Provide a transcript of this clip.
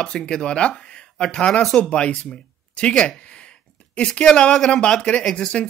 सिंह के द्वारा 1822 में। ठीक है, इसके अलावा अगर हम बात करें एग्जिस्टिंग।